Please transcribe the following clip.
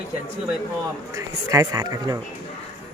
เขียนชื่อไว้พร้อม ขายศาสตร์ค่ะพี่น้อง